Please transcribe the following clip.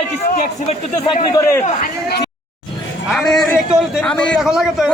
Taxi ফ্যাক্টরিতে চাকরি করে। আমি।